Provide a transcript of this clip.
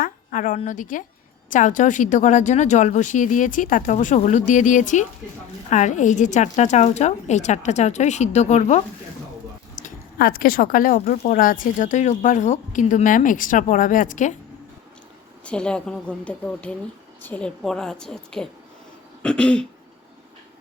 আর অন্যদিকে চাউ চাউ সিদ্ধ করার জন্য জল বসিয়ে দিয়েছি, তাতে অবশ্য হলুদ দিয়ে দিয়েছি। আর এই যে চারটা চাউ চাউ, এই চারটা চাউ চাউই সিদ্ধ করব। আজকে সকালে অভ্রর পড়া আছে, যতই রোববার হোক কিন্তু ম্যাম এক্সট্রা পড়াবে আজকে। ছেলে এখনও ঘুম থেকে ওঠেনি, ছেলের পড়া আছে আজকে।